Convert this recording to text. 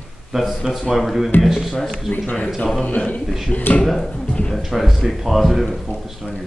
That's why we're doing the exercise, because we're trying to tell them that they shouldn't do that and try to stay positive and focused on your